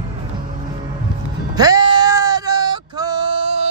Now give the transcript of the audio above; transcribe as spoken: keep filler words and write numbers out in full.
Petticoat.